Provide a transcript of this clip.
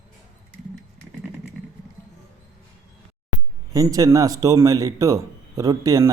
ಹೆಂಚನ್ನು stove ಮೇಲಿಟ್ಟು ರೊಟ್ಟಿಯನ್ನು.